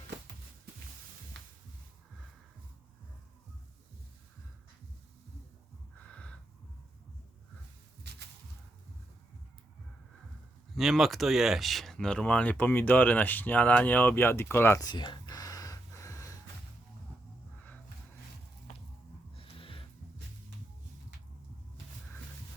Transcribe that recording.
Nie ma kto jeść. Normalnie pomidory na śniadanie, obiad i kolację.